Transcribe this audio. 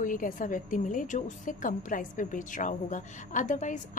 कोई एक ऐसा व्यक्ति मिले जो उससे कम प्राइस पे बेच रहा होगा। अदरवाइज।